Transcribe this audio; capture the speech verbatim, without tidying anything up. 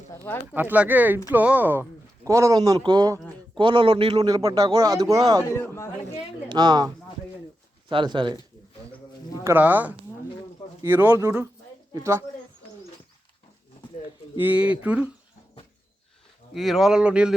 అట్లాగే ఇంట్లో కూలర్ ఉందనుకో, కూలర్లో నీళ్లు నిలబడ్డా కూడా అది కూడా ఆ, సరే సరే. ఇక్కడ ఈ రోల్ చూడు, ఇట్లా ఈ చూడు, ఈ రోలల్లో నీళ్ళు.